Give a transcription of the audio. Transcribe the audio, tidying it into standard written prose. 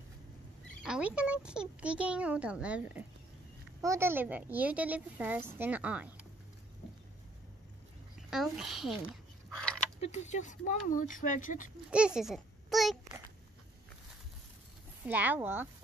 Are we gonna keep digging or deliver? We'll deliver. You deliver first, then I. Okay. But there's just one more treasure. This is a thick flower.